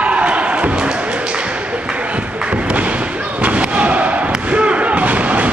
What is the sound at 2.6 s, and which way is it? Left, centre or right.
Basketball bounce, right.